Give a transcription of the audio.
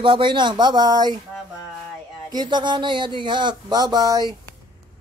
Bye-bye na. Bye-bye. Bye-bye. Kita ka na, adi ha. Bye-bye.